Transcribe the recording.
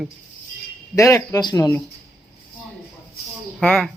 દરેક પ્રશ્નોનું. હા.